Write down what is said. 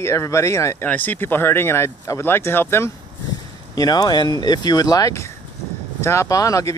Everybody, and I see people hurting, and I would like to help them, you know, and if you would like to hop on, I'll give you.